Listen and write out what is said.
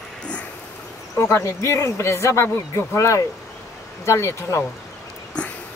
Ogani birun bede jababu jokhala jali thanao.